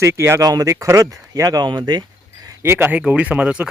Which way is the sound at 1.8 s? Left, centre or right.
Right.